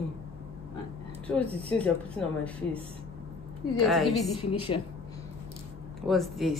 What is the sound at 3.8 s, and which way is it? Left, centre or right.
Speech, centre.